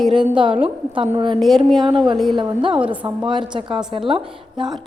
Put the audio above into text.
இருந்தாலும் தன்னோட நேர்மையான வழியில் வந்து அவர் சம்பாரித்த காசெல்லாம் யார்.